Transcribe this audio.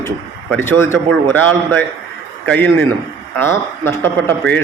പരിശോധിച്ചപ്പോൾ ഒരാളുടെ കയ്യിൽ നിന്നും ആ നഷ്ടപ്പെട്ട പേഴ്സ്.